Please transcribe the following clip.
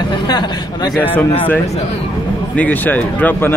You got something to say? Nigga Shy, drop another.